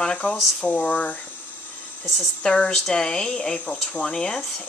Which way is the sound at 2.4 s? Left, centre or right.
Centre.